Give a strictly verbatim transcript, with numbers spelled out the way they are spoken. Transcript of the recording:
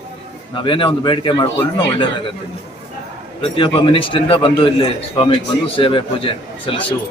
ನಾವೇನೇ ಒಂದು ಬೇಡಿಕೆ ಮಾಡಿಕೊಂಡ್ರು ಒಳ್ಳೇದಾಗತ್ತೆ. ಪ್ರತಿಯೊಬ್ಬ ಮಿನಿಸ್ಟ್ರಿಂದ ಬಂದು ಇಲ್ಲಿ ಸ್ವಾಮಿಗೆ ಬಂದು ಸೇವೆ ಪೂಜೆ ಸಲ್ಲಿಸು.